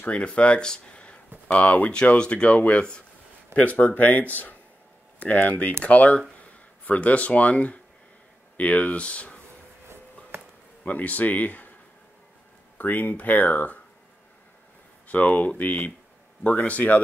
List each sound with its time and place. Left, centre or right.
0.0 s speech: left
10.8 s speech: left
12.7 s speech: left
15.0 s speech: left